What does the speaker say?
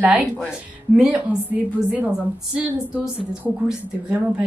Lag. Ouais. Mais on s'est posé dans un petit resto, c'était trop cool, c'était vraiment pas